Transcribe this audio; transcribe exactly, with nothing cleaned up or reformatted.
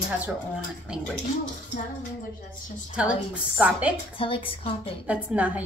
Has her own language. No, it's not a language. That's just telescopic. Telescopic. That's not how